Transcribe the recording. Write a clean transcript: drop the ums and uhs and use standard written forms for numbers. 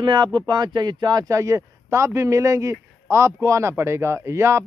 में आपको 5 चाहिए, 4 चाहिए, तब भी मिलेंगी, आपको आना पड़ेगा या।